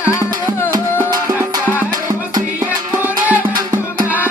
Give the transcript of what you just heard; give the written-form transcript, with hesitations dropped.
గారు.